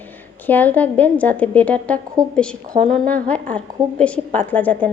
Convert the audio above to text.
খেয়াল রাখবেন যাতে বেটারটা খুব বেশি ঘন না হয় আর খুব বেশি পাতলা যাতে।